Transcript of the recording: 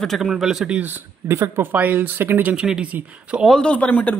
Recombinant velocities, defect profiles, secondary junction etc. So all those parameters